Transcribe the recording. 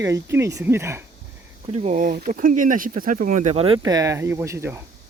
있기는 있습니다. 그리고 또 큰 게 있나 싶어 살펴보는데 바로 옆에 이거 보시죠.